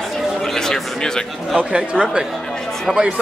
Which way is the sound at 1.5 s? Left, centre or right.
Right.